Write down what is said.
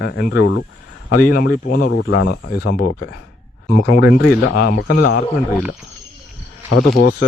Entry ഉള്ളൂ. അത് ഈ നമ്മൾ ഈ പോകുന്ന റൂട്ടിലാണ് ഈ സംഭവമൊക്കെ. നമുക്കങ്ങോട്ട് എൻട്രി ഇല്ല. നമുക്കെന്നല്ല ആർക്കും എൻട്രി ഇല്ല. അകത്ത് ഫോറസ്റ്റ്.